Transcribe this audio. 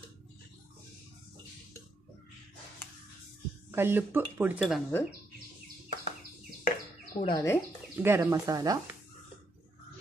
കല്ലുപ്പ് പൊടിച്ചതാണത്. കൂടാതെ ഗരം മസാല.